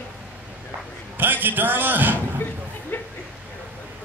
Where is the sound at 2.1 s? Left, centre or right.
Left.